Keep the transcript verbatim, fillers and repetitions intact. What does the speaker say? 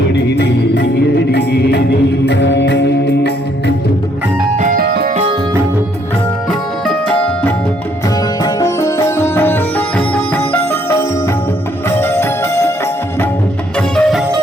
అడిగేది.